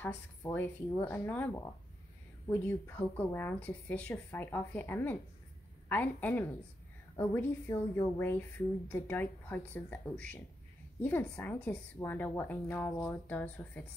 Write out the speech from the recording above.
Tusk for if you were a narwhal? Would you poke around to fish or fight off your enemies? Or would you feel your way through the dark parts of the ocean? Even scientists wonder what a narwhal does with its